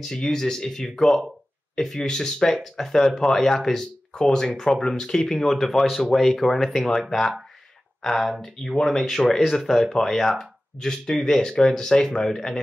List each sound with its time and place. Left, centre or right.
0.0 s speech: centre
10.8 s speech: centre